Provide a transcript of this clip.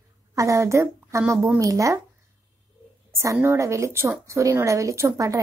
அதாவது நம்ம பூமியில் சன்னோட வெளிச்சம், சூரியனோட வெளிச்சம் படுற.